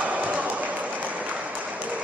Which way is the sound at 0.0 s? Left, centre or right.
Right.